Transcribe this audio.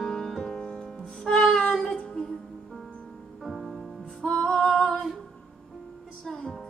Offended you, and falling is like.